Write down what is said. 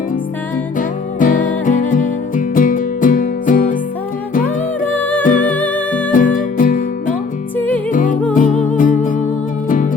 솟아나라, 솟아나라 넘치도록.